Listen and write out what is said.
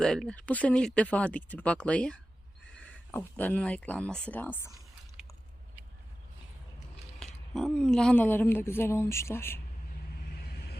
Güzeller. Bu sene ilk defa diktim baklayı. Otlarının ayıklanması lazım. Lahanalarım da güzel olmuşlar.